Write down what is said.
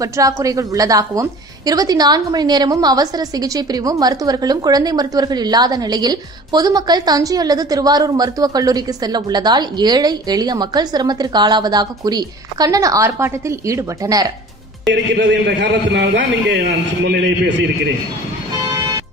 பற்றாக்குறைகள் உள்ளதாகவும் 24 மணி நேரமும் அவசர சிகிச்சை பிரிவும் மருத்துவர்களும் குழந்தை மருத்துவர்கள் இல்லாத நிலையில் பொதுமக்கள் தஞ்சை அல்லது திருவாரூர் மருத்துவக் கல்லூரிக்கு செல்ல உள்ளதால் ஏழை எளிய மக்கள் சிரமத்திற்கு ஆளாவதாக கூறி கண்டன ஆர்ப்பாட்டத்தில் ஈடுபட்டனர். இருக்கிறது என்ற காரணத்தினால்தான் இங்கே நான் முன்னிலை பேசியிருக்கிறேன்.